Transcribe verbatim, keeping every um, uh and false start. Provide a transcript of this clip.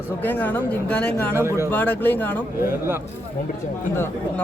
ബസൂക്കയും കാണും, ജിംഖാനയും കാണും, good bad അഗ്ലിയും കാണും. എന്തോ.